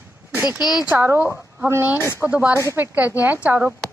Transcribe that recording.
देखिए चारों हमने इसको दोबारा से फिट कर दिया है, चारों।